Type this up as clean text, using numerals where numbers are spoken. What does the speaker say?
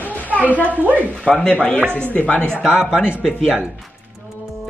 Es azul. Pan de payés, este pan está pan especial.